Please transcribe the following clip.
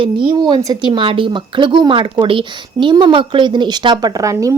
ನೀವು ಒಂದ್ಸತಿ ಮಾಡಿ ಮಕ್ಳಿಗೂ ಮಾಡಿಕೊಡಿ. ನಿಮ್ಮ ಮಕ್ಕಳು ಇದನ್ನು ಇಷ್ಟಪಟ್ರೆ ನಿಮ್ಮ.